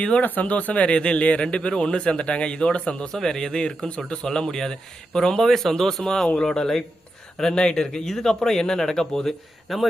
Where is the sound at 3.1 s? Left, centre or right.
Centre.